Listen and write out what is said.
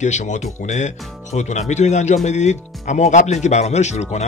که شما تو خونه خودتونم می‌تونید انجام بدید. اما قبل اینکه برنامه رو شروع کنم.